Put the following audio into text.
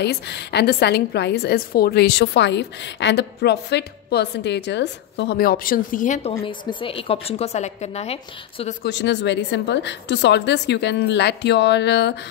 And the selling price is 4:5 and the profit percentages. तो हमें options दी हैं, तो हमें इसमें से एक ऑप्शन को सेलेक्ट करना है। So this question is very simple. To solve this you can let your